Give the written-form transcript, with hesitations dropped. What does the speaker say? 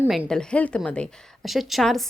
Mental हेल्थमध्ये असे चार.